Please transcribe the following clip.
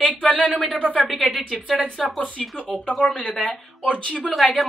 एक 12 नैनोमीटर पर fabricated chipset है जिसमें आपको CPU octa core मिल जाता है और जीपीयू लगाया गया।